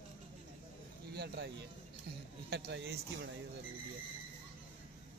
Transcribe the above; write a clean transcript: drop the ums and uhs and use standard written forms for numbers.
ये ट्राई है, यह ट्राई है, इसकी बनाई है सर वीडियो।